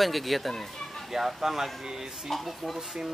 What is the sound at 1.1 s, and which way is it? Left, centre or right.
Speech, centre.